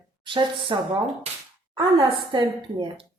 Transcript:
przed sobą, a następnie